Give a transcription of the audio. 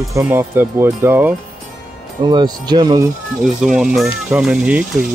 Come off that boy Dolph. Unless Gemma is the one to come in heat, because